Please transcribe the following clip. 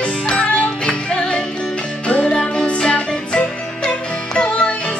I'll be kind, but I won't stop until that boy is.